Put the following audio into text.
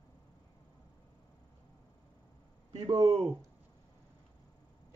Bebo.